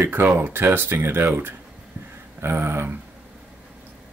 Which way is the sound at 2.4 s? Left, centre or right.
Right.